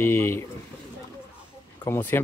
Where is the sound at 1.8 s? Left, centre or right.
Centre.